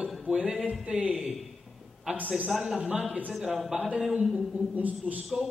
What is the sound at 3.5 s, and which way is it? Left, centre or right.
A man's voice, centre.